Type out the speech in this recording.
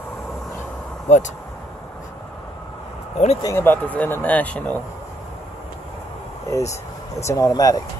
But the only thing about this International is it's an automatic.